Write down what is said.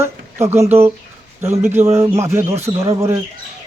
তখন তো যখন বিক্রি করে মাফিয়া ধরছে, ধরার পরে।